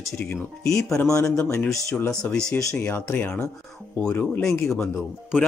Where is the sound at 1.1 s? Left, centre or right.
Left.